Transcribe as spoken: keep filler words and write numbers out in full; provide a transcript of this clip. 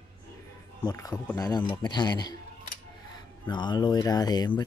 Một khúc của nó là một mét hai này. Nó lôi ra thì.